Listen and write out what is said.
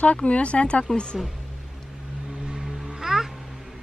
Takmıyor, sen takmışsın. Ha?